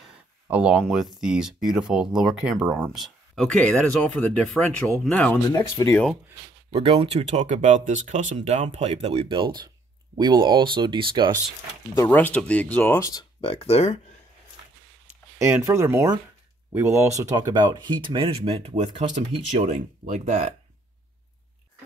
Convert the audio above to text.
along with these beautiful lower camber arms. Okay, that is all for the differential. Now, in the next video, we're going to talk about this custom downpipe that we built. We will also discuss the rest of the exhaust back there. And furthermore, we will also talk about heat management with custom heat shielding like that.